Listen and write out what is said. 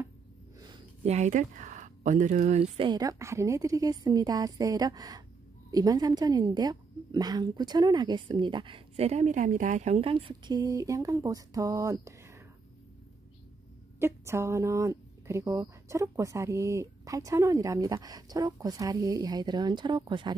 이 아이들 오늘은 세럼 할인해 드리겠습니다. 세럼 23,000원인데요. 19,000원 하겠습니다. 세럼이랍니다. 형광스키, 형광보스톤 6,000원, 그리고 초록고사리 8,000원이랍니다. 초록고사리, 이 아이들은 초록고사리.